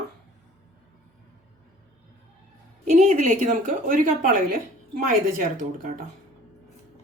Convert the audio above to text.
ഇനി ഇതിലേക്ക് നമുക്ക് 1 കപ്പ് അളവിൽ മൈദ ചേർത്ത് കൊടുക്കാം കേട്ടോ.